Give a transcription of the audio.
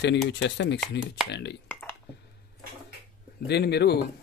Use చేస్తే మిక్సీని use చేయండి. దీన్ని మీరు